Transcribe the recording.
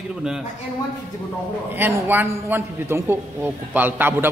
N1 150 bo tongkho. N1 150 tongkho. O kupal tabu.